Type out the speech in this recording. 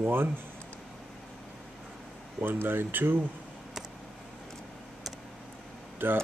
1 192.